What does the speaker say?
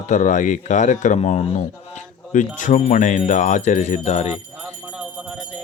ಪಾತ್ರರಾಗಿ ಕಾರ್ಯಕ್ರಮವನ್ನು ವಿಜೃಂಭಣೆಯಿಂದ ಆಚರಿಸಿದ್ದಾರೆ.